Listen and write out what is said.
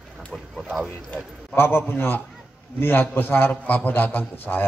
Nangko di Kotawi. Bapak punya niat besar, Bapak datang ke saya.